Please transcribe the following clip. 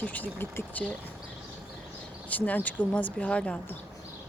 Çiftçilik gittikçe içinden çıkılmaz bir hal aldı.